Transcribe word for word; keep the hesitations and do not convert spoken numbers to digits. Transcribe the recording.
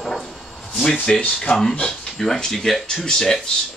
With this comes, you actually get two sets.